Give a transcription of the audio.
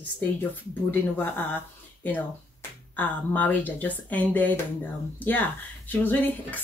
Stage of brooding over her, you know, marriage that just ended, and yeah, she was really